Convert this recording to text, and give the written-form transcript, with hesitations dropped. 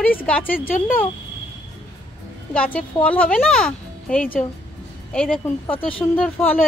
গাছের জন্য গাছে ফল হবে না। এই যে এই দেখুন কত সুন্দর ফল।